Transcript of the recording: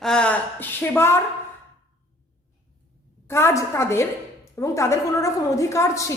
সেবার কাজ তাদের এবং তাদের কোনো রকম অধিকার ছিল।